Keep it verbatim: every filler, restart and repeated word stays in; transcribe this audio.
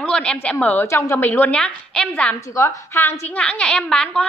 Luôn, em sẽ mở trong cho mình luôn nhá. Em giảm chỉ có hàng chính hãng nhà em bán có.